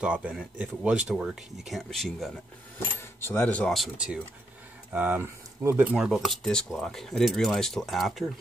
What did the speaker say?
Stop in it. If it was to work, you can't machine gun it. So that is awesome too. A little bit more about this Disklok. I didn't realize till after,